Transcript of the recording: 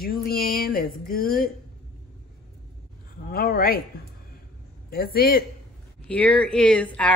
Julienne, that's good. All right, that's it. Here is our